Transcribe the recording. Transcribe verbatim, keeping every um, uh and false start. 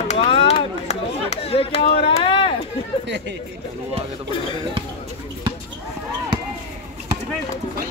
ये क्या हो रहा है? चलो आगे तो बड़े।